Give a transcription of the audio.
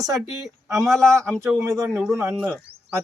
साठी आम्हाला आमचे उमेदवार निवडून आणणं.